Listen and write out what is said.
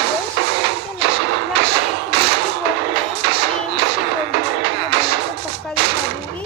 ठीक है ना। मैं आपको दूसरी वर्ल्ड में, गेम्स की वर्ल्ड में आपको मैं बना कर पक्का दिखा दूँगी।